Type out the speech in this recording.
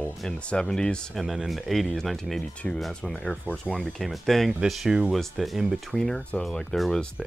In the 70s, and then in the 80s, 1982, that's when the Air Force One became a thing. This shoe was the in-betweener. So like there was the